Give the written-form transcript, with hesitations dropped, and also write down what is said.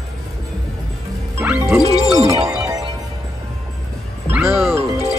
Moo. Moo.